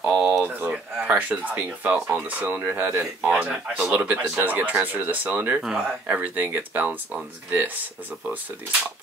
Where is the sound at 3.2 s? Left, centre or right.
Right.